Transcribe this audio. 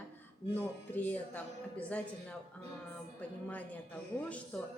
Но при этом обязательно понимание того, что